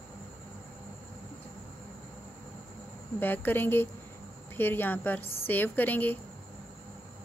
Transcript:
Back करेंगे, फिर यहाँ पर सेव करेंगे।